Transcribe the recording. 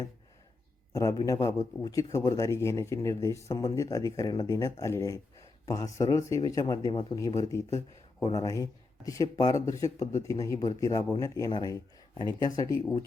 राबविण्याबाबत उचित खबरदारी घेण्याचे निर्देश संबंधित अधिकाऱ्यांना देण्यात आलेले आहेत. पहा, सरळ सेवेच्या माध्यमातून ही भरती इथं होणार आहे. अतिशय पारदर्शक पद्धतीनं ही भरती राबवण्यात येणार आहे आणि त्यासाठी.